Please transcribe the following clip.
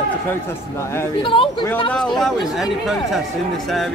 To protest in that area. We are now allowing any protests in this area.